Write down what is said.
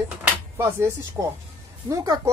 Fazer esses cortes. Nunca